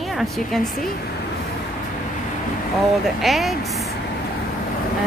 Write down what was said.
As you can see, all the eggs.